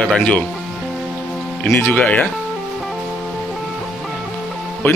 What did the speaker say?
Tanjung. Ini juga ya. Oh,